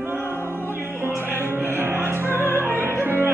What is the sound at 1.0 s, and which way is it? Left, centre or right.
Music, right.